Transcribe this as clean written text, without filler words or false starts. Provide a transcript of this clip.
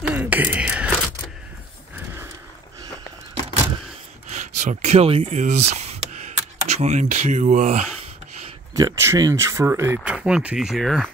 Okay. So Kelly is trying to get change for a 20 here.